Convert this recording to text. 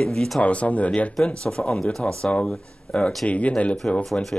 Vi tar oss av nødhjelpen, så får andre ta seg av krigen eller prøve å få en.